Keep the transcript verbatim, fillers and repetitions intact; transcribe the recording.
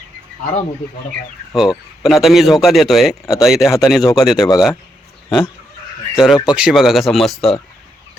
आराम होतो थोडाफार. हो, पण आता मी झोका देतोय, आता इथे हाताने झोका देतोय बघा. हां, तर पक्षी बघा कसं मस्त.